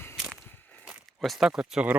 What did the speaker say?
Ось так от цього року.